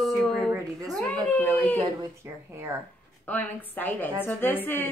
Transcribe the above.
Super pretty. This would look really good with your hair. Oh, I'm excited. That's so this